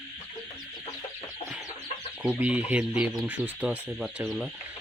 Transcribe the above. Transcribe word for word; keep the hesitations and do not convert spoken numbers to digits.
খুবই হেলদি এবং সুস্থ আছে বাচ্চাগুলো।